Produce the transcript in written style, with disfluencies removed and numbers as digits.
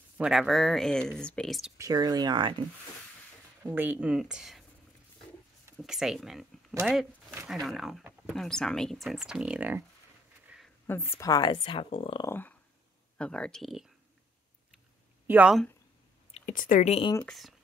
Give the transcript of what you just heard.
Whatever is based purely on latent excitement. What? I don't know. That's not making sense to me either. Let's pause, have a little of our tea. Y'all, it's 30 inks.